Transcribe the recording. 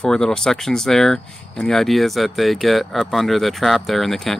Four little sections there, and the idea is that they get up under the trap there and they can't